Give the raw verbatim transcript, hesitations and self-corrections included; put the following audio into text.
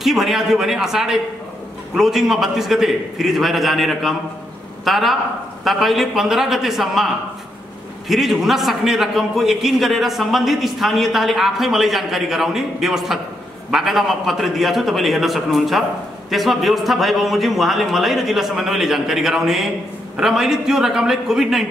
के भनेको थियो भने असाढ एक क्लोजिङमा बत्तीस गते फ्रिज भएर जाने रकम, तर तपाईले पन्ध्र गतेसम्म फ्रिज हुन सक्ने रकमको यकिन गरेर सम्बन्धित स्थानीय तहले आफै मलाई जानकारी गराउने व्यवस्था बाकायदा म पत्र दिएको छु, तपाईँले हेर्न सक्नुहुन्छ। त्यसमा व्यवस्था भए बमोजिम उहाँले मलाई र जिल्ला समन्वयले जानकारी गराउने र मैले त्यो रकमलाई कोभिड नाइन्टिन।